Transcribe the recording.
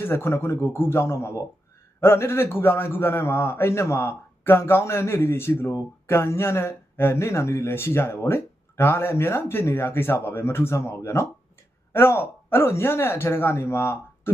89ခုနှစ်ကိုကူးပြောင်းတော့မှာပေါ့။အဲ့တော့နှစ်တစ်နှစ်ကူးပြောင်းတိုင်းကူးပြောင်းတိုင်းမှာအဲ့နှစ်မှာကံကောင်းတဲ့နေ့လေးတွေရှိသလိုကံညံ့တဲ့နေ့နာလေးတွေလည်းရှိကြတယ်ပေါ့လေ။ဒါကလည်းအများအားဖြစ်နေတဲ့ကိစ္စပါပဲ၊မထူးဆန်းပါဘူးဗျာနော်။အဲ့တော့အဲ့လိုညံ့တဲ့အထက်ကနေမှသူ